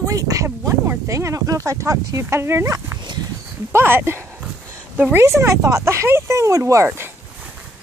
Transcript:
Wait, I have one more thing. I don't know if I talked to you about it or not. But the reason I thought the hay thing would work.